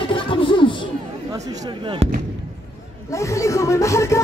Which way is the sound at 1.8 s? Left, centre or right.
Right.